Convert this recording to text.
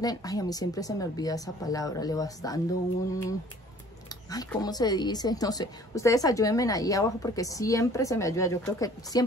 Ay, a mí siempre se me olvida esa palabra, le vas dando un... Ay, ¿cómo se dice? No sé. Ustedes ayúdenme ahí abajo porque siempre se me ayuda. Yo creo que siempre.